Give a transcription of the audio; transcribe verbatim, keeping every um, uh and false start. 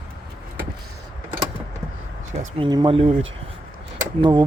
Сейчас мені малюють нову.